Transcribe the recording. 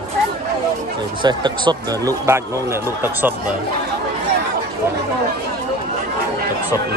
ពិសេសទឹកសុទ្ធលក់ដាច់ហ្មងនេះលក់ទឹកសុទ្ធបាទទឹកសុទ្ធ។